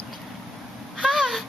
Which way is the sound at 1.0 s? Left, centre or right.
Centre.